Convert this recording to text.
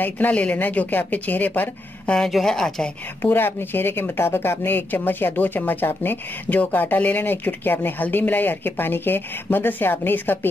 इतना ले लेना है जो कि आपके चेहरे पर जो है आ जाए पूरा। अपने चेहरे के मुताबिक आपने 1 चम्मच या 2 चम्मच आपने जौ का आटा ले लेना, 1 चुटकी आपने हल्दी मिलाई, हल्के पानी के मदद से आपने इसका।